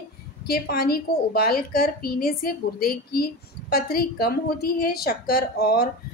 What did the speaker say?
के पानी को उबाल कर पीने से गुर्दे की पथरी कम होती है। शक्कर और